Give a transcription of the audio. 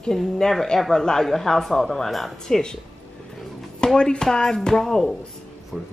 You can never ever allow your household to run out of tissue. 45 rolls.